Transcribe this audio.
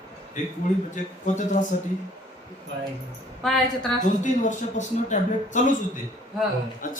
एक गोळी म्हणजे कोणत्या त्रासासाठी? पायाचे त्रास. 2-3 वर्षापासून टॅबलेट चालूच होते. हा. अच्छा.